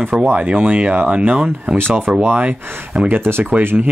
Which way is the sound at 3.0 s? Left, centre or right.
Centre.